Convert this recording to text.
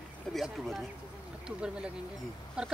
अभी अक्टूबर में। अक्टूबर में लगेंगे। और।